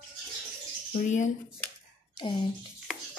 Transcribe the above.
Real and